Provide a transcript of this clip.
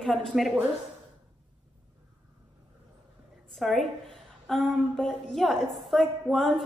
Kind of just made it worse. Sorry. But yeah, it's like 1.